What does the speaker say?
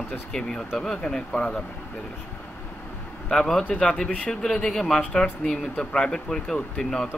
50 কেবি হতে হবে, ওখানে করা যাবে গ্রাজুয়েশন। তারপর হচ্ছে জাতীয় বিশ্ববিদ্যালয় থেকে মাস্টার্স নিয়মিত প্রাইভেট পরীক্ষা উত্তীর্ণ।